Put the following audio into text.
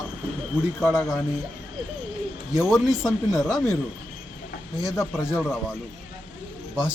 గుడి కాడ కానీ ఎవరిని చంపినారా మీరు? పేద ప్రజలు రావాలి. బస్.